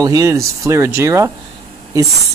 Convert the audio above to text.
Here is Florigeira. Is